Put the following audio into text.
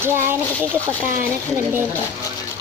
ยายนะคะก็คือปากกานะคะเหมือนเดิมค่ะ